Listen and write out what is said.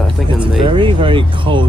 I think it's very, very cold.